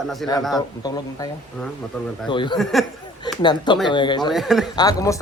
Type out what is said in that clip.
Na sila lahat. Tulog na tayo. Ha? Matulog na tayo. Tuyo. Nantok kami, guys. Mamaya na. Ah, kumusta?